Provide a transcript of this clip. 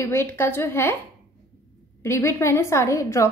Rivet का जो है, रिवेट मैंने सारे ड्रॉ।